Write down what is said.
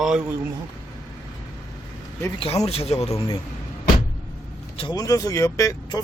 아이고, 이거 뭐 예비키 아무리 찾아봐도 없네요. 자, 운전석 옆에.